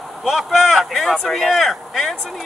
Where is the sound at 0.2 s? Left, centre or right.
Centre.